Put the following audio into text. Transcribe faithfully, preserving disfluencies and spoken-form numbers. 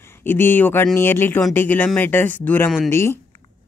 ఇది ఒక nearly twenty kilometres దూరం ఉంది.